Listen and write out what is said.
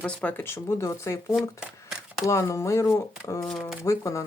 Безпеки, чи буде оцей пункт плану миру виконано?